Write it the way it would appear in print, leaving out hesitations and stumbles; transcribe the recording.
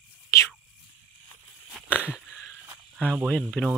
ຫາບໍ່ເຫັນພີ່ນ້ອງ.